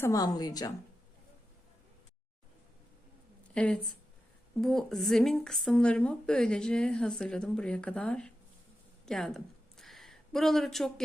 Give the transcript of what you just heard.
Tamamlayacağım. Evet, bu zemin kısımlarımı böylece hazırladım. Buraya kadar geldim. Buraları çok